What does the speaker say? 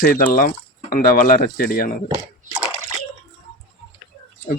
செய்தெல்லாம் அந்த வளர செடியானது.